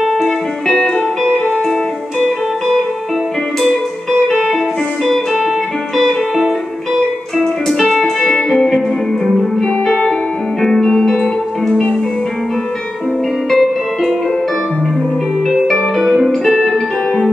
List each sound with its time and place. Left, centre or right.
0.0 s music: centre
0.7 s music: centre
4.3 s music: centre
7.3 s music: centre
13.5 s music: centre
15.7 s music: centre